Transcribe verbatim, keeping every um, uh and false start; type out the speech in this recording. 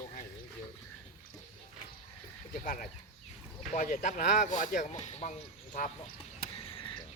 ให้เดี๋ยว จะกันอะไร พอจะจับนะก็อาจจะบังภาพเนาะ.